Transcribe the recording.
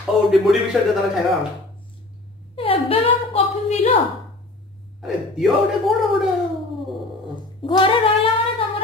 ହଉ, ମୁଢି ମିକ୍ସଚର ଦିଅ ତାହେଲେ ଖାଇବା ଆଉ। ଏବେ ବା କଫି ପିଇଲ। ଆରେ ଦିଅ ଗୋଟେ, କଣ ଗୋଟେ। ଘରେ ରହିଲା ମାନେ ତମର।